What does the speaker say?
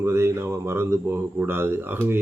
என்பதை நாம் மறந்து போகக்கூடாது. ஆகவே.